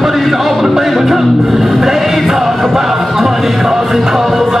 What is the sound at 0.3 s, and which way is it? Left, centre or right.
Music, centre.